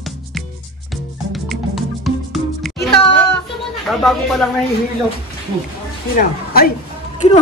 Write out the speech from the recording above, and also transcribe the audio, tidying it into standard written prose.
Ito! Babago pa lang nahihilo. Sino? Ay! Kinuha.